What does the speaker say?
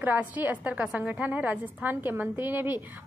राष्ट्रीय स्तर का संगठन है। राजस्थान के मंत्री ने भी।